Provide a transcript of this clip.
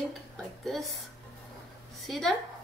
Like this. See that?